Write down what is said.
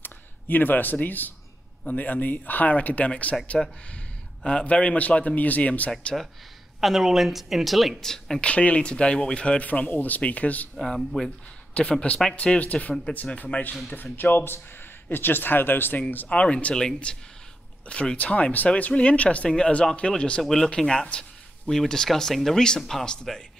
universities and the higher academic sector, very much like the museum sector, and they're all interlinked. And clearly today what we've heard from all the speakers with different perspectives, different bits of information and different jobs, is just how those things are interlinked through time. So it's really interesting as archaeologists that we were discussing the recent past today.